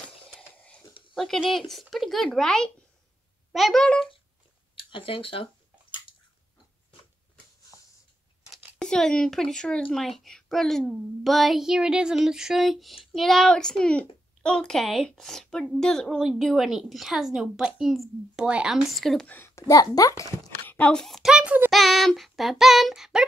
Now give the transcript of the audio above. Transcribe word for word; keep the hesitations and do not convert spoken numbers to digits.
Look at it. It's pretty good, right? Right, brother? I think so. So I'm pretty sure it's my brother's, but here it is. I'm showing it out. It's okay, but it doesn't really do any. It has no buttons, but I'm just gonna put that back. Now, time for the bam, bam, bam, bam.